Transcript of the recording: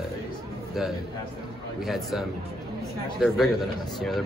We had some, they're bigger than us, you know, they're